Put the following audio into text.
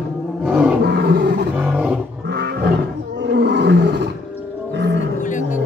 Цибуля.